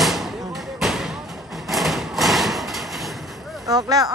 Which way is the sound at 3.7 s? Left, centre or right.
Centre.